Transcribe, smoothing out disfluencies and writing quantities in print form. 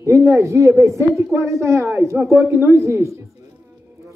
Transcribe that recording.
De energia veio R$ 140, uma coisa que não existe.